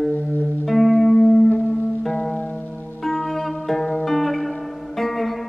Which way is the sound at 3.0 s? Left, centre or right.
Centre.